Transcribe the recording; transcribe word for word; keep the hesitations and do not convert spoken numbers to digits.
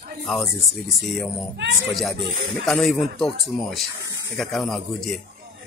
Houses wey be say omo skoja there. Make I no even talk too much. Make I carry una go there.